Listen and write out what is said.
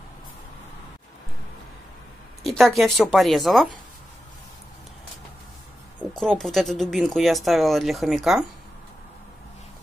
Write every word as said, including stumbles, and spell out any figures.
Итак, я все порезала. Укроп, вот эту дубинку я оставила для хомяка.